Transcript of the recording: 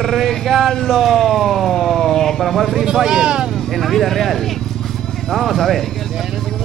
Regalo para jugar Free Fire en la vida real. Vamos a ver.